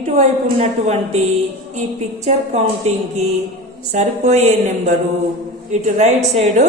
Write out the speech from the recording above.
ఇటువైపు ఉన్నటువంటి ఈ పిక్చర్ కౌంటింగ్కి సరిపోయే నెంబరు ఇటు రైట్ సైడ్.